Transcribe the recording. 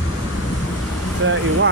31.